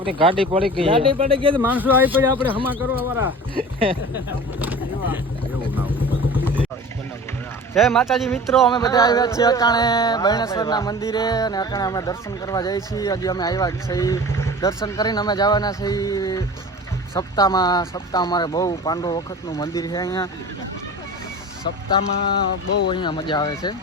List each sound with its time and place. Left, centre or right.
0.0 s speech: centre
1.5 s speech: centre
4.6 s boat: centre
6.4 s vehicle: centre
7.7 s speech: centre
8.7 s a sound: centre
22.9 s a sound: centre